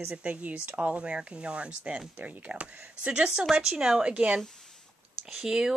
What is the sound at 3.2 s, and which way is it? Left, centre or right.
Speech, centre.